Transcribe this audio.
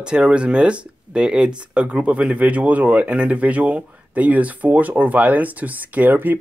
Terrorism is, it's a group of individuals or an individual that uses force or violence to scare people.